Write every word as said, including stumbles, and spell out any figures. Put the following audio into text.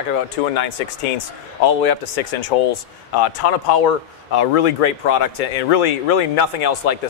About two and nine sixteenths, all the way up to six inch holes. Uh, ton of power, uh, really great product, and really, really nothing else like this.